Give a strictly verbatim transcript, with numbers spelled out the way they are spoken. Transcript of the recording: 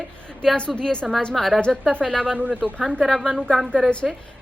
ત્યાં સુધી એ સમાજમાં અરાજકતા ફેલાવવાનું ને તોફાન કરાવવાનું કામ કરે છે.